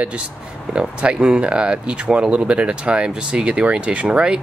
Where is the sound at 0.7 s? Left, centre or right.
Centre.